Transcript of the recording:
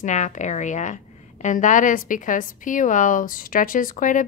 Snap area. And that is because PUL stretches quite a